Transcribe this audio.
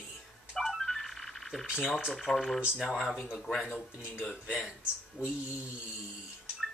The Pianta Parlor is now having a grand opening event. Whee!